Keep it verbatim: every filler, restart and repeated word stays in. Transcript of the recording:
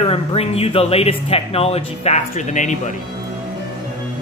And bring you the latest technology faster than anybody.